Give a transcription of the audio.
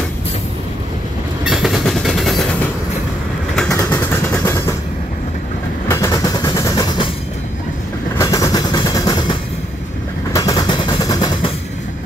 (no speech)